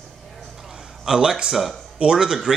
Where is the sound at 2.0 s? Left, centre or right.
Centre.